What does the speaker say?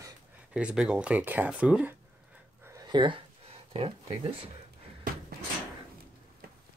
Here's a big old thing of cat food. Here, yeah, take this.